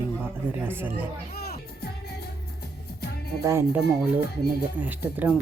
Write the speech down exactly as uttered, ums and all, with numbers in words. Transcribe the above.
അതൊരു രസമല്ലേ. അതാ എന്റെ മോള്. പിന്നെ ജ്യേഷ്ഠത്തിന്റെ.